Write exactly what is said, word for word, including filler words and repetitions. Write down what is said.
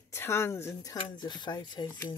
Tons and tons of photos in.